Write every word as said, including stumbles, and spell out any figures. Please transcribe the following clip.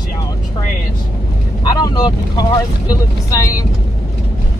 Y'all, trash. I don't know if the cars feel it the same.